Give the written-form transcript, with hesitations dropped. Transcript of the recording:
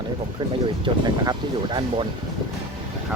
นี้ผมขึ้นมาอยู่อีกจุดหนึ่งนะครับ ที่อยู่ด้านบน นะครับ